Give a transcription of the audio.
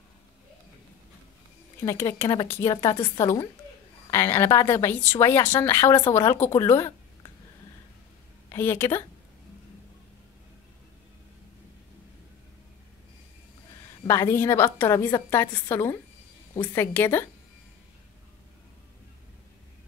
هنا كده الكنبة الكبيرة بتاعه الصالون، يعني أنا بعد بعيد شوية عشان أحاول اصورها لكم كلها. هي كده. بعدين هنا بقى الترابيزة بتاعه الصالون والسجاده.